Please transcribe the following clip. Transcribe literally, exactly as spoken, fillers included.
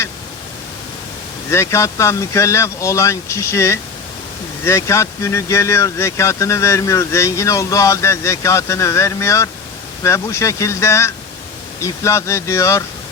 Zekatla mükellef olan kişi zekat günü geliyor, zekatını vermiyor. Zengin olduğu halde zekatını vermiyor ve bu şekilde iflas ediyor.